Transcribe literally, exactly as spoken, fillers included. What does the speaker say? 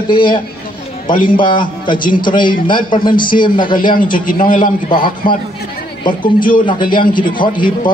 De balingba ka jingtrei mat permen sim na kaliang jaki nongelam ki ba hakmat berkumju na kaliang ki dekhot hi.